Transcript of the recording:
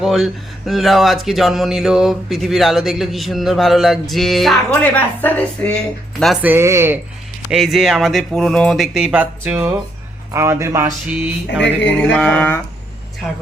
ছাগলরাও আজকে জন্ম নিল, পৃথিবীর আলো দেখলো, কি সুন্দর ভালো লাগছে। ছাগলে বাচ্চা দিছে। দাসে এই যে আমাদের পুরনো দেখতেই পাচ্ছ, আমাদের মাসি, আমাদের গুরুমা। ছাগল।